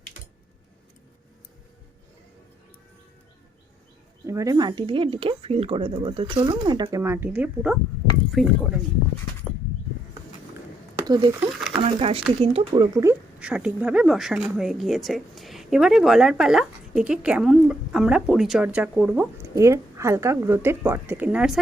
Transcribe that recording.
এবারে মাটি দিয়ে এটিকে ফিল করে দেবো। তো চলুন এটাকে মাটি দিয়ে পুরো ফিল করে নিই। তো দেখুন আমার গাছটি কিন্তু পুরোপুরি সঠিকভাবে বসানো হয়ে গিয়েছে। এবারে বলার পালা একে কেমন আমরা পরিচর্যা করব এর হালকা গ্রোথের পর থেকে। নার্সারি।